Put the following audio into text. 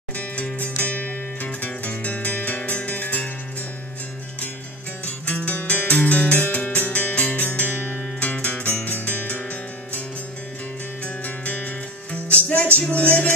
Statue of Liberty.